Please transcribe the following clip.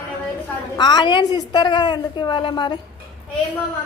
Onions ఇస్తారు కదా, ఎందుకు ఇవ్వాలి మరి? ఏమో.